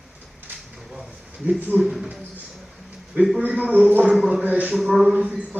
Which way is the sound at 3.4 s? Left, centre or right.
Right.